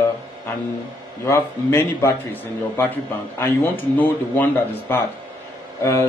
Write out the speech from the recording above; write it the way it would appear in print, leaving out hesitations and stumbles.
And you have many batteries in your battery bank and you want to know the one that is bad.